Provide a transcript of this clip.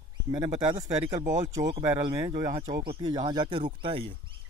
मैंने बताया था spherical ball चोक बैरल में, जो यहाँ चोक होती है यहाँ जाके रुकता है ये।